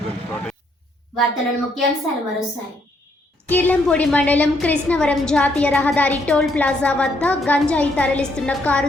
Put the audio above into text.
వార్తలను ముఖ్యాంశాలు మరోసారి. కిర్లంపూడి మండలం కృష్ణవరం జాతీయ రహదారి టోల్ ప్లాజా వద్ద గంజాయి తరలిస్తున్న కారు.